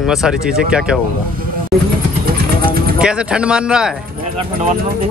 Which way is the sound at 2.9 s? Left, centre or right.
Centre.